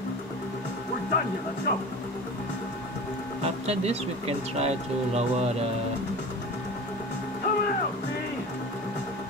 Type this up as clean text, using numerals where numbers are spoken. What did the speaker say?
We're done here. Let's go. After this, we can try to lower the Coming out, B!